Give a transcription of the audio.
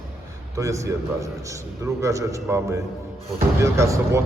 To jest jedna rzecz. Druga rzecz, mamy potem Wielka Sobota.